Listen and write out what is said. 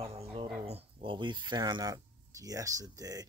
A little, well, we found out yesterday.